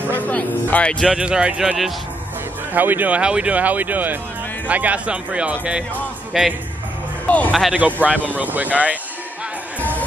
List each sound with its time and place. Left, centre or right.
0.2 s a sound: left
1.0 s a man's voice: centre
6.3 s speech: centre
7.2 s speech: centre
7.7 s a man's voice: centre
9.8 s music: centre